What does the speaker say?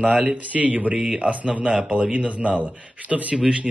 Знали, все евреи, основная половина знала, что Всевышний.